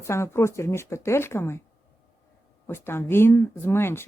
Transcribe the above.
Саме простір між петельками, ось там, він зменшиться.